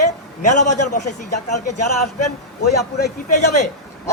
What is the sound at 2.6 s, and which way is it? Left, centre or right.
A man's voice, left.